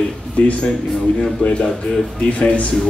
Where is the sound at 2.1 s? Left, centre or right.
Left.